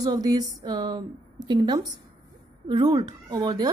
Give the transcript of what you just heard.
Of these kingdoms ruled over their.